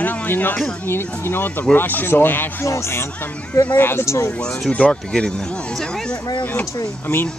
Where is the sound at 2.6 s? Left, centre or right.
Left.